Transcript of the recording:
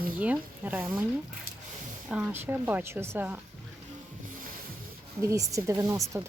Є ремені. А що я бачу за 290?